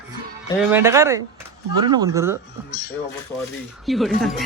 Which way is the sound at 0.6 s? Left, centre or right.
Centre.